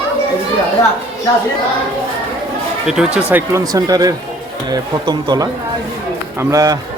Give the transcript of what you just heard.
এটা হচ্ছে সাইক্লোন সেন্টারের প্রথম তলা। আমরা